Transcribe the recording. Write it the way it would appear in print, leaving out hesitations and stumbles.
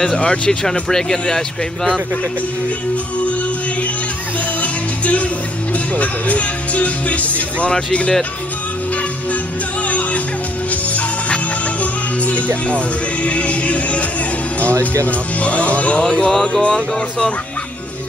Is Archie trying to break into the ice cream van? Come on, Archie, you can do it. Oh, he's giving up. Go on, go on, go on, go on, son.